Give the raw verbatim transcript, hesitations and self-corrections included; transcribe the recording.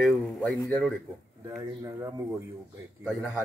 Rĩu wainire rũrĩkũ? Ndainaga Mũgoyũ Ngai. Taina.